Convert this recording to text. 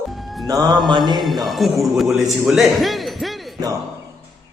না মানে না। কুকুর বলেছি বলে না।